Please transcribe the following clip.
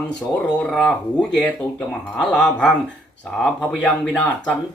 โสโรราหูเยตุจะมหาลาภัง สาภพยังวินาศสัน